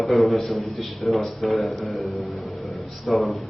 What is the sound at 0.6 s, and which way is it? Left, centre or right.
Speech, left.